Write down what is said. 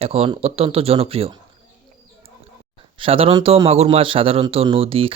এখন অত্যন্ত জনপ্রিয়। সাধারণত মাগুর মাছ সাধারণত নদী,